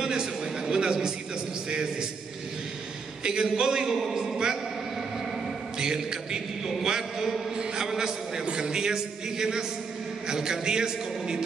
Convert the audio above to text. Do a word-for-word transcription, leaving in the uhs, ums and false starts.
O en algunas visitas que ustedes dicen. En el Código Municipal, en el capítulo cuarto, habla sobre alcaldías indígenas, alcaldías comunitarias.